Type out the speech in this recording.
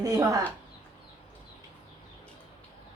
นี่ว่า